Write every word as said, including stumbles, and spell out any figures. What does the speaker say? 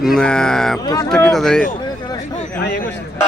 প্রত্যেকে তাদের।